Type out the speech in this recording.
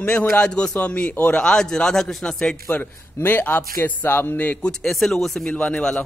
मैं हूं राज गोस्वामी और आज राधा कृष्णा सेट पर मैं आपके सामने कुछ ऐसे लोगों से मिलवाने वाला।